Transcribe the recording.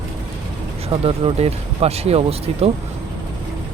সদর রোডের পাশেই অবস্থিত।